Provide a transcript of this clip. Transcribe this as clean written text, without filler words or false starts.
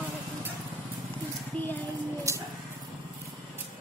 UPI.